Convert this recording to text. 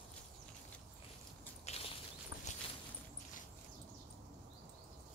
(no speech)